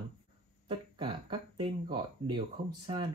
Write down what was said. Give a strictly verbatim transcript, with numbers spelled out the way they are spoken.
Tất cả các tên gọi đều không xa.